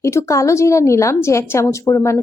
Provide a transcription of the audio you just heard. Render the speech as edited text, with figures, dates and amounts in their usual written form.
একটু কালো জিরা নিলাম, যে 1 চামচ পরিমাণ।